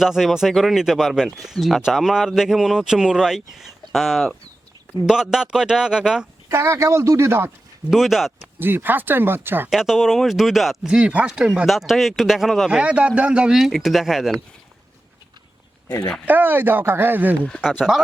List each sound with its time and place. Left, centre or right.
0.0 s speech: centre
6.5 s speech: right
7.9 s speech: centre
8.5 s speech: right
9.6 s speech: centre
16.2 s speech: right